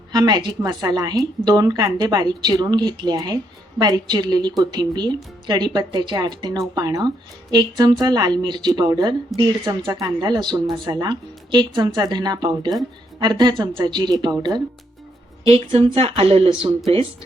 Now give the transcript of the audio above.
हा मॅजिक मसाला आहे. 2 कांदे बारीक चिरून घेतले आहेत. बारीक चिरलेली कोथिंबीर, कढीपत्त्याचे 8 ते 9 पानं, 1 चमचा लाल मिरची पावडर, 1.5 चमचा कांदा लसूण मसाला, 1 चमचा धना पावडर, अर्धा चमचा जिरे पावडर, 1 चमचा आलं लसूण पेस्ट.